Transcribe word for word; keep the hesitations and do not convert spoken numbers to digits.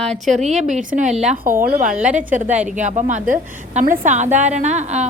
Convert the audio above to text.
ചെറിയ ബീഡ്സിനും എല്ലാം ഹോള് വളരെ ചെറുതായിരിക്കും. അപ്പം അത് നമ്മൾ സാധാരണ.